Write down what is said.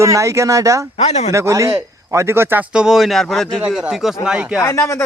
তোর নায়িকা না এটা? এটা কইলি ওদিকে চাস্তো বই না, তারপরে তুই কস নায়িকা।